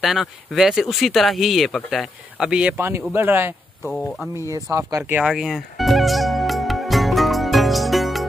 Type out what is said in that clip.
है ना, वैसे उसी तरह ही ये पकता है। अभी ये पानी उबल रहा है तो अम्मी ये साफ़ करके आ गए हैं।